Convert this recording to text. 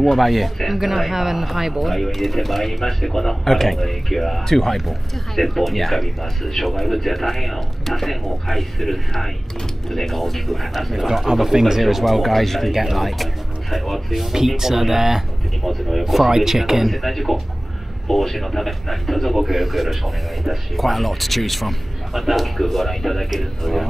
What about you? I'm gonna have an highball. Okay. Two highball. Yeah. They've got other things here as well, guys. You can get like pizza there, fried chicken. Quite a lot to choose from.